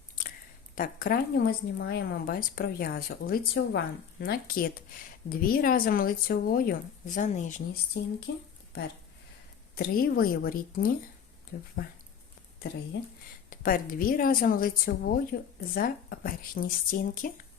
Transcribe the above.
Так, крайню ми знімаємо без пров'язу. Лицьова, накид, дві разом лицьовою за нижні стінки. Тепер три виворітні, 2, 3. Тепер дві разом лицьовою за верхні стінки.